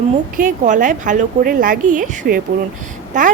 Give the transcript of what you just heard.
মুখে গলায় ভালো করে লাগিয়ে শুয়ে পড়ুন। তার।